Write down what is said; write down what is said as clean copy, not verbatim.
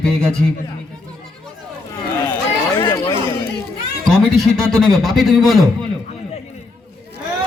পেয়ে গেছি। কমিটি সিদ্ধান্ত নেবে। বাপি, তুমি বলো।